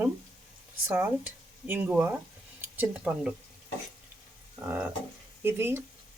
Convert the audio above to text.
Salt, ఇంగువ, చింతపండు. ఇది.